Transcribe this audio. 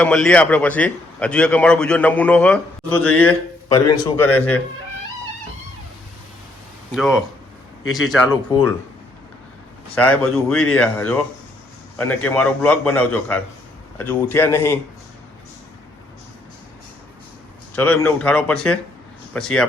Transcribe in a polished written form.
મળીએ આપણે પછી. હજુ એક અમારો બીજો નમૂનો હ. તો જઈએ, પરવીન શું કરે છે? જો, એસી ચાલુ ફૂલ. સાહેબ હજુ હુઈ રહ્યા છે જો, અને કે મારો બ્લોગ બનાવજો ખાલ. હજુ ઉઠ્યા નહીં. ચલો, એમને ઉઠાડવો પડશે પછી.